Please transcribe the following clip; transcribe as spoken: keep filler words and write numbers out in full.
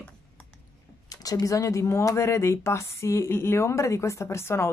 C'è bisogno di muovere dei passi, le ombre di questa persona.